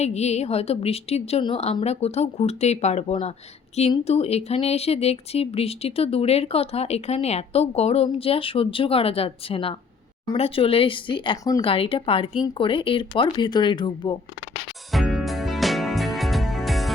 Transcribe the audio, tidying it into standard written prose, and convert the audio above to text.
গিয়ে হয়তো বৃষ্টির জন্য আমরা কোথাও ঘুরতেই পারবো না, কিন্তু এখানে এসে দেখছি বৃষ্টি তো দূরের কথা, এখানে এত গরম যে আর সহ্য করা যাচ্ছে না। আমরা চলে এসেছি, এখন গাড়িটা পার্কিং করে এরপর ভেতরে ঢুকবো।